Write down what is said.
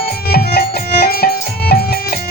(no speech)